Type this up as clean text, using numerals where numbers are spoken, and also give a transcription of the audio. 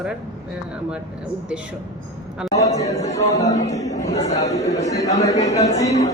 করার আমার উদ্দেশ্য।